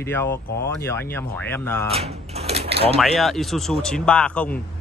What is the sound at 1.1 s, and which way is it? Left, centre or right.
Speech, centre.